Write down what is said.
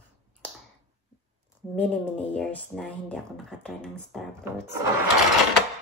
Many, many years na hindi ako nakatry ng star fruits.